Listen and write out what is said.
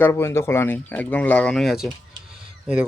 পর্যন্ত খোলা নেই, একদম লাগানোই আছে। এই দেখুন।